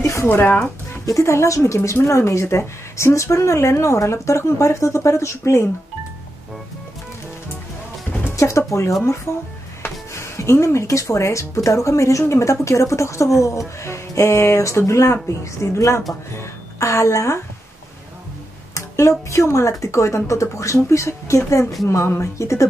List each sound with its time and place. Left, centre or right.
0.0 s music: left
0.3 s speech: left
1.0 s a woman's voice: left
8.4 s a woman's voice: left
18.8 s a woman's voice: left
21.8 s speech: left